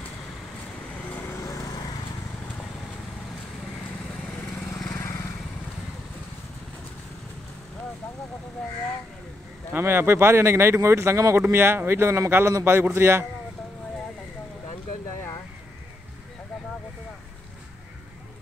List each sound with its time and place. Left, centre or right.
1.1 s lawn mower: left
1.4 s lawn mower: left
4.9 s vehicle: left
9.7 s a man's voice: right